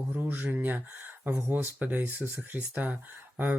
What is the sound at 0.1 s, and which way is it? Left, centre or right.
Speech, right.